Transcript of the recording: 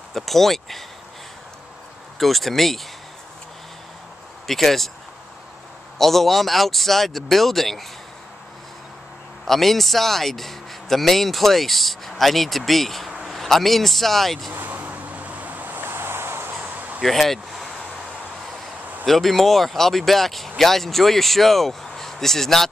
The point goes to me. Because although I'm outside the building, I'm inside the main place I need to be. I'm inside your head. There'll be more. I'll be back. Guys, enjoy your show. This is not